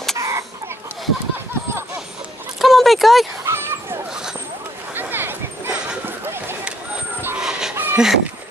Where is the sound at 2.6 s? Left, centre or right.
Centre.